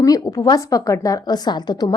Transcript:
तुम्ही उपवास पकडणार असाल तर तुम्हाला.